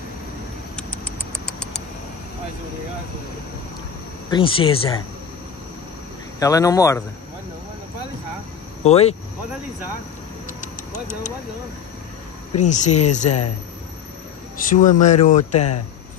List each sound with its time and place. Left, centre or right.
0.7 s rodents: centre
4.3 s speech: centre
6.4 s speech: centre
8.8 s speech: centre
10.6 s a sound: left
12.6 s speech: centre
14.6 s speech: left